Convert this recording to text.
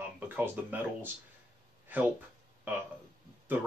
because the metals help the